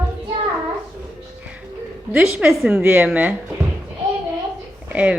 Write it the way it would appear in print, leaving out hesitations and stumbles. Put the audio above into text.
Düşmesin diye mi? Evet. Evet.